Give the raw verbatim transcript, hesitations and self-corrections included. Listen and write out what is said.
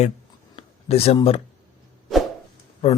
December.